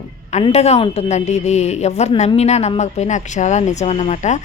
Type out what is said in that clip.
అండగా ఉంటుందండి. ఇది ఎవరు నమ్మినా నమ్మకపోయినా అక్షరాల నిజం అన్నమాట.